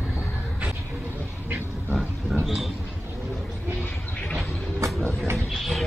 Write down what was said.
Biraz. Tertemiz.